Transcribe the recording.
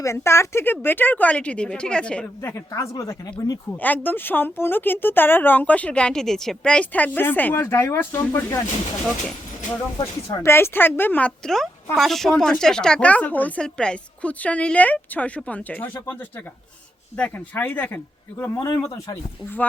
তার থেকে better quality দিবে, ঠিক আছে? দেখেন কাজগুলো দেখেন, একদম নিখুঁত। একদম সম্পূর্ণ কিন্তু তারা রং কষের গ্যারান্টি দিচ্ছে। প্রাইস থাকবে same. Shampoo wash, dry wash, রং কস গ্যারান্টি। ওকে। রং কস কিছু হয় না। প্রাইস থাকবে মাত্র 550 টাকা wholesale price, খুচরা নিলে 650। 650 টাকা। দেখেন শাড়ি দেখেন, এগুলো মনের মতন শাড়ি।